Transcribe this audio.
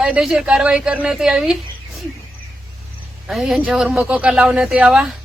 कायदेशीर कारवाई करण्यात यावी आणि यांच्यावर मकोका लावण्यात यावा.